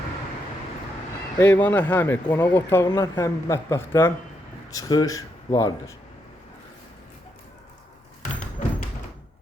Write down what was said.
Eyvana həm qonaq otağından, həm mətbəxdən çıxış vardır.